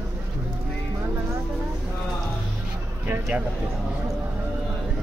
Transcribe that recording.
क्या करते थे?